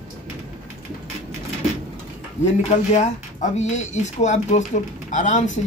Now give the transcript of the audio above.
ये निकल गया। अब ये इसको आप दोस्तों आराम से।